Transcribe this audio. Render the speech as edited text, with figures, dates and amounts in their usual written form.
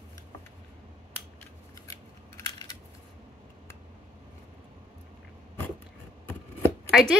I did